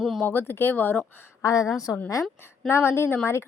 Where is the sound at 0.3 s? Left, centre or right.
Left.